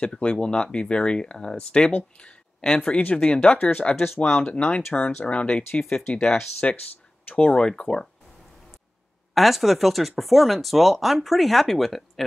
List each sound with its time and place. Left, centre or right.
0.0 s speech: left
3.9 s speech: left
4.2 s speech: left
9.3 s speech: centre